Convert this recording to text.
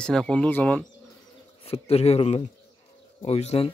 Konduğu zaman fıttırıyorum ben. O yüzden.